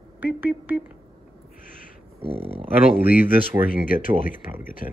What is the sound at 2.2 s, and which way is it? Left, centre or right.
Speech, right.